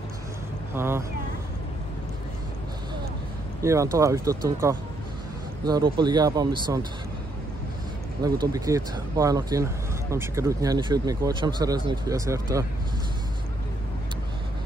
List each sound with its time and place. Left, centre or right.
0.7 s speech: centre
3.6 s speech: centre
8.2 s speech: centre